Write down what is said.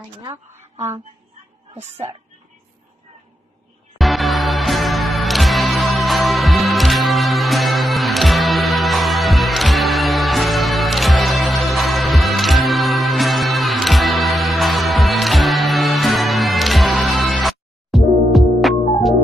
Nyo ang dessert.